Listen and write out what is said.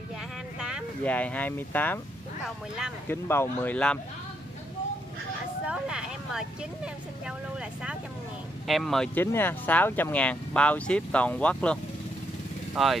Dài 28. Dài 28. Kính bầu 15. Kính bầu 15. Mã số là M9, em xin giao lưu là 600 ngàn. M9 nha, 600 ngàn, bao ship toàn quốc luôn. Rồi.